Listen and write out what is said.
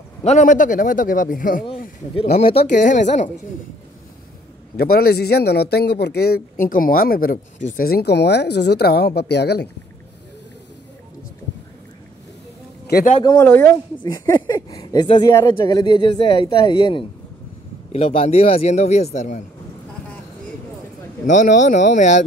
No, no me toque, no me toque, papi. No, no, no quiero. No me toque, déjeme sano. Yo por eso le estoy diciendo, no tengo por qué incomodarme, pero si usted se incomoda, eso es su trabajo, papi, hágale. ¿Qué tal? ¿Cómo lo vio? Esto sí es arrecho, que les dije yo a ustedes, ahí se vienen. Y los bandidos haciendo fiesta, hermano. No, no, no, me da,